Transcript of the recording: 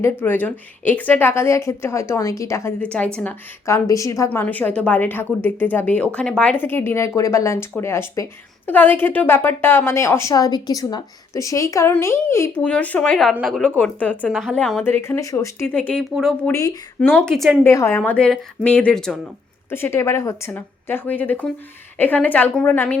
প্রয়োজন। এক্সট্রা টাকা দেওয়ার ক্ষেত্রে হয়তো অনেকেই টাকা দিতে চাইছে না, কারণ বেশিরভাগ মানুষই হয়তো বাইরে ঠাকুর দেখতে যাবে, ওখানে বাইরে থেকে ডিনার করে বা লাঞ্চ করে আসবে। তো তাদের ক্ষেত্রেও ব্যাপারটা মানে অস্বাভাবিক কিছু না। তো সেই কারণেই এই পুজোর সময় রান্নাগুলো করতে হচ্ছে, নাহলে আমাদের এখানে ষষ্ঠী থেকেই পুরোপুরি no kitchen day হয় আমাদের মেয়েদের জন্য। তো সেটা এবারে হচ্ছে না। যাই হোক, এই যে দেখুন এখানে চাল কুমড়ো নামিয়ে।